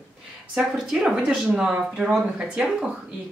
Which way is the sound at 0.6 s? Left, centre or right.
Centre.